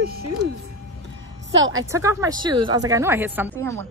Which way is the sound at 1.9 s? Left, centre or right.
Centre.